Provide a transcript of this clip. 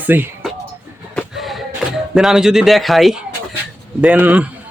দেন আমি যদি দেখাই, দেন।